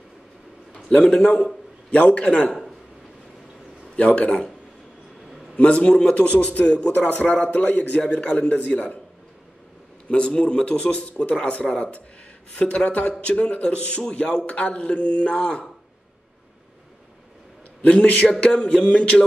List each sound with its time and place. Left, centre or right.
0.9 s a man's voice: left
3.9 s a man's voice: left
5.6 s a man's voice: left
6.1 s a man's voice: left
6.9 s a man's voice: left
10.0 s a man's voice: left
17.8 s a man's voice: left
18.4 s a man's voice: left